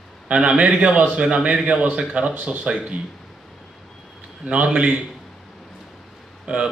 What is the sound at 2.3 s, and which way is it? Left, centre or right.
Speech, right.